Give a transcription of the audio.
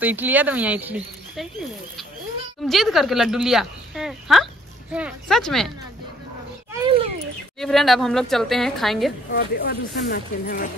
तो इडली है तो यहाँ इडली। तुम जिद करके लड्डू लिया? हाँ सच में? ये फ्रेंड अब हम लोग चलते हैं, खाएंगे।